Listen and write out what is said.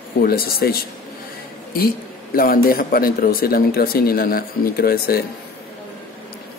Google Station. Y la bandeja para introducir la micro SIM y la micro SD.